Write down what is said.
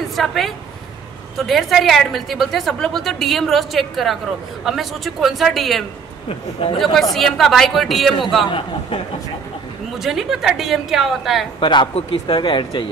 Insta पे तो ढेर सारी ऐड मिलती है, बोलते हैं सब लोग बोलते हैं डीएम रोज चेक करा करो। अब मैं सोचू कौन सा डीएम, मुझे कोई सीएम का भाई कोई डीएम होगा, मुझे नहीं पता डीएम क्या होता है। पर आपको किस तरह का ऐड चाहिए?